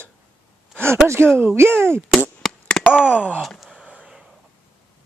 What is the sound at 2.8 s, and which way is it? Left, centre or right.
Wail, centre.